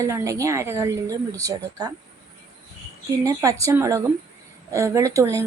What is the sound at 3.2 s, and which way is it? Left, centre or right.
A woman's voice, centre.